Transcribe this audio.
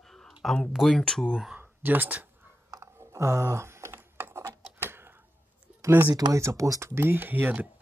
I'm going to just place it where it's supposed to be here. The